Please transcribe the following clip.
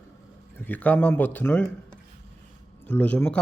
여기 까만 버튼을 눌러주면.